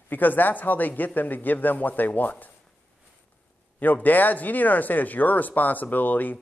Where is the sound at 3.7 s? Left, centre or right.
Left.